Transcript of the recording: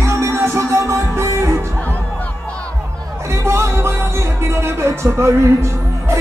Me na Sugar Man Beach. Any boy violate me, no the bitch I reach.